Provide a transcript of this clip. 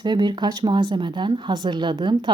Ve birkaç malzemeden hazırladığım.